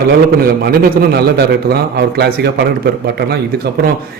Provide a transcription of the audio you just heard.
லெவலில் பண்ணுங்க. மணிரத்னம் நல்ல டேரக்டர் தான், அவர் கிளாசிக்காக படம் எடுப்பார். பட் ஆனால் இதுக்கப்புறம்